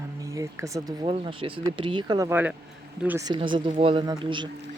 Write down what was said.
Мія, я така задоволена, що я сюди приїхала, Валя. Дуже сильно задоволена, дуже.